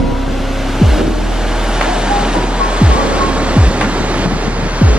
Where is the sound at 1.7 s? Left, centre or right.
Centre.